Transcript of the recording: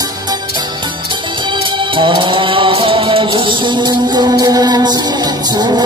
啊，有谁能够了解？